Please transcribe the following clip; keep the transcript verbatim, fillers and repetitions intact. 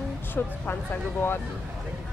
Schutzpanzer geworden.